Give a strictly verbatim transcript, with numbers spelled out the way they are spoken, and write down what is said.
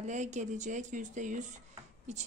Gelecek. yüzde yüz.